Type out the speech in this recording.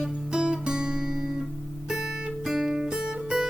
(no speech)